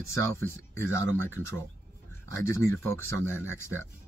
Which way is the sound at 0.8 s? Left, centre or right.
Right.